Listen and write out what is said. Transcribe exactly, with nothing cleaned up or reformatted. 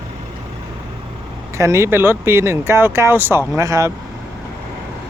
คันนี้เป็นรถปี หนึ่งเก้าเก้าสอง นะครับ